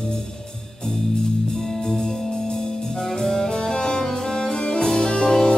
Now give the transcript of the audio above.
(no speech)